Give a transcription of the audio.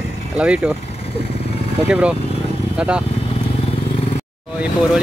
Love you too. Okay bro, tata. இப்போ ஒரு வழி.